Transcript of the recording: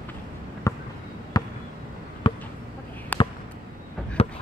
Okay.